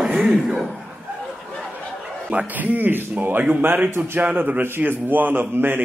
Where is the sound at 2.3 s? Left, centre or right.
Right.